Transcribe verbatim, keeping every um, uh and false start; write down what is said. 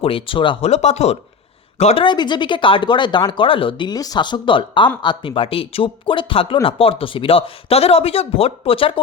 করে ছোড়া হলো পাথর। ঘটনায় বিজেপিকে কাঠগড়ায় দাঁড় করালো দিল্লির শাসক দল আম আদমি পার্টি। চুপ করে থাকলো না পদ্ম শিবির। তাদের অভিযোগ, ভোট প্রচার।